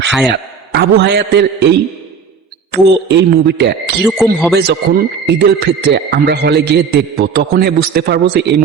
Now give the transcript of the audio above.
হায়াত। আবু হায়াতের এই পুরো এই মুভিটা কিরকম হবে যখন ঈদের ফিত্রে আমরা হলে গিয়ে দেখবো, তখন বুঝতে পারবো যে এই।